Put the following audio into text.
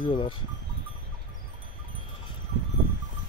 Diyorlar.